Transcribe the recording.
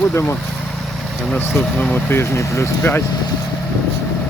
Будемо на наступному тижні плюс 5.